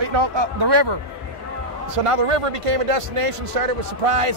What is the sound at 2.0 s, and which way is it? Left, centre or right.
A man's voice, right.